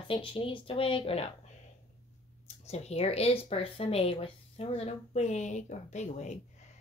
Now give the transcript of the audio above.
Think she needs the wig or no? So here is Bertha Mae with her little wig, or big wig.